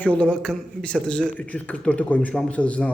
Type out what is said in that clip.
Yolda bakın bir satıcı 344'e koymuş. Ben bu satıcıdan